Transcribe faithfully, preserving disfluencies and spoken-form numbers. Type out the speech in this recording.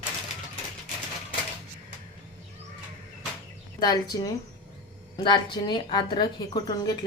दालचिनी दालचिनी अद्रक हे कुटून घेतले.